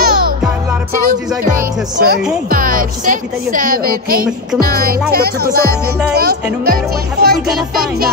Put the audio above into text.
Got a lot of apologies I got to say. 4, 5, 6, 7, 8, 9, 10, 11, 12, 13, 14, 15.